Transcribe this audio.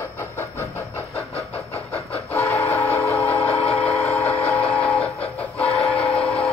(no speech)